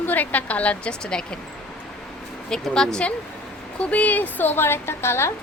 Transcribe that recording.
সুন্দর একটা colour, just দেখেন, দেখতে পাচ্ছেন খুবই সোভার একটা কালার।